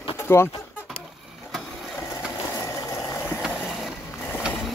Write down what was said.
Go on.